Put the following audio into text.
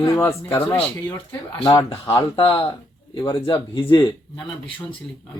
মাছ কেননা সেই অর্থে না ঢালটা এবারে যা ভিজে, না না ভীষণ স্লিপ।